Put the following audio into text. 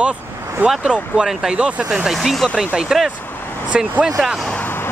442 75 33. Se encuentra.